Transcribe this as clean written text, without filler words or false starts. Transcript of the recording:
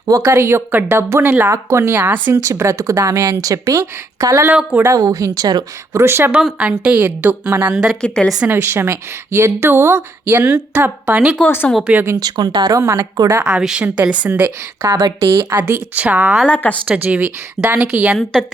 ఒకరి యొక్క డబ్బుని లాక్కొని ఆశించి బ్రతుకుదామే అని చెప్పి కలలో కూడా ఊహించరు. వృషభం అంటే ఎద్దు, మనందరికీ తెలిసిన విషయమే. ఎద్దు ఎంత పని కోసం ఉపయోగించుకుంటారో మనకు కూడా ఆ విషయం తెలిసిందే. కాబట్టి అది చాలా కష్టజీవి. దానికి ఎంత